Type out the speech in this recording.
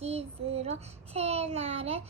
거짓으로 새날에.